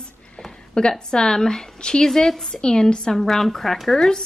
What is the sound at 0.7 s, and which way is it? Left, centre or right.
Speech, centre.